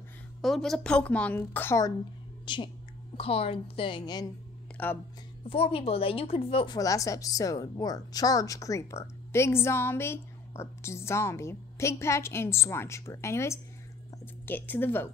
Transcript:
It was a Pokemon card thing, and the four people that you could vote for last episode were Charge Creeper, Big Zombie, or just Zombie, Pig Patch, and Swine Trooper. Anyways, let's get to the vote.